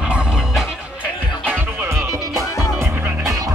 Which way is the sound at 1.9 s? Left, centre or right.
Right.